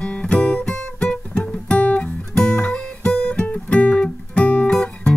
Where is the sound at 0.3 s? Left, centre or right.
Centre.